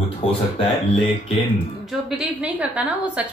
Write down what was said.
हो सकता है, लेकिन जो बिलीव नहीं करता ना वो सच।